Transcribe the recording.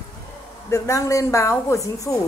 Được đăng lên báo của chính phủ.